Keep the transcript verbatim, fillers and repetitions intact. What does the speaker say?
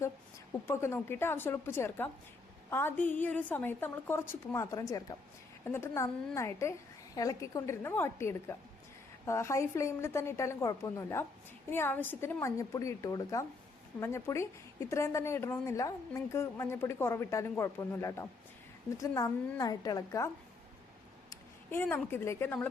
ഉപ്പൊക്കെ നോക്കിയിട്ട് ആവശ്യമുള്ള ഉപ്പ് ചേർക്കാം. ആദ്യം ഈ ഒരു സമയത്ത് നമ്മൾ കുറച്ച് ഉപ്പ് മാത്രം ചേർക്കാം. എന്നിട്ട് നന്നായിട്ട് ഇളക്കിക്കൊണ്ടിരുന്ന് വാട്ടിയെടുക്കുക. ഹൈ ഫ്ലെയിമിൽ തന്നെ ഇട്ടാലും കുഴപ്പമൊന്നുമില്ല. ഇനി ആവശ്യത്തിന് മഞ്ഞൾപ്പൊടി ഇട്ട് കൊടുക്കാം. മഞ്ഞൾപ്പൊടി ഇത്രയും തന്നെ ഇടണമെന്നില്ല, നിങ്ങൾക്ക് മഞ്ഞൾപ്പൊടി കുറവിട്ടാലും കുഴപ്പമൊന്നുമില്ല കേട്ടോ. എന്നിട്ട് നന്നായിട്ട് ഇളക്കുക. ഇനി നമുക്കിതിലേക്ക് നമ്മൾ